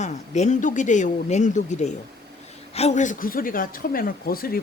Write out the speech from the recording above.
냉독이래요, 냉독이래요. 아유, 그래서 그 소리가 처음에는 거스리고.